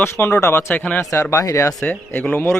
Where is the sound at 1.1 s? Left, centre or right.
Left.